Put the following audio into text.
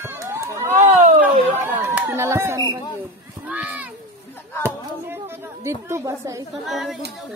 Kinalasan ba gyud? Didto ba sa ikatulo didto?